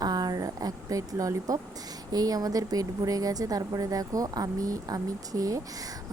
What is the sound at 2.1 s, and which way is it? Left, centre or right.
Speech, right.